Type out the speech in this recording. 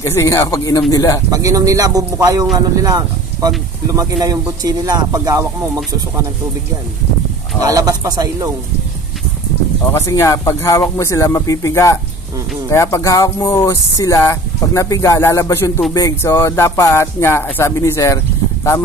Kasi nga pag inom nila. Pag inom nila, bubuka yung ano nila. Pag lumaki na yung butsi nila, pag hawak mo, magsusuka ng tubig yan. Lalabas pa sa ilong. O kasi nga, pag hawak mo sila, mapipiga. Kaya pag hawak mo sila, pag napiga, lalabas yung tubig. So dapat nga, sabi ni sir, tama.